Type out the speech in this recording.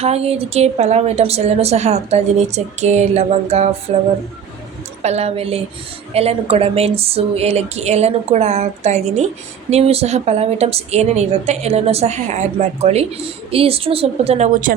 ಹಾಗೆ ಇದಕ್ಕೆ ಪಲಾವ್ ಐಟಮ್ಸ್ ಎಲ್ಲನೂ ಸಹ ಹಾಕ್ತಾಯಿದ್ದೀನಿ. ಚಕ್ಕೆ, ಲವಂಗ, ಫ್ಲವರ್, ಪಲಾವ್ ಎಲೆ ಎಲ್ಲನೂ ಕೂಡ, ಮೆಣಸು, ಏಲಕ್ಕಿ ಎಲ್ಲನೂ ಕೂಡ ಹಾಕ್ತಾಯಿದ್ದೀನಿ. ನೀವು ಸಹ ಪಲಾವ್ ಐಟಮ್ಸ್ ಏನೇನು ಇರುತ್ತೆ ಎಲ್ಲನೂ ಸಹ ಆ್ಯಡ್ ಮಾಡ್ಕೊಳ್ಳಿ. ಇದಿಷ್ಟು ಸ್ವಲ್ಪ ಹೊತ್ತು ನಾವು.